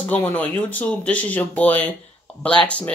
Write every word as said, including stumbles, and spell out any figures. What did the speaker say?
Going on YouTube? This is your boy Blacksmith.